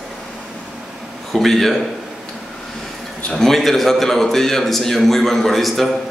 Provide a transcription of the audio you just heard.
Jumilla. Muy interesante la botella, el diseño es muy vanguardista.